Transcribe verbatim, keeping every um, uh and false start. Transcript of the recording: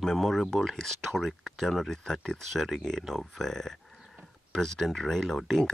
Memorable, historic January thirtieth swearing in of uh, President Raila Odinga.